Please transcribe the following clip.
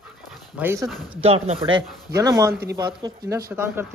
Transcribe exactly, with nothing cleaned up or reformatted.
भाई इसे डांटना पड़े या ना मानती नहीं बात को, जिन्हें शैतान करती।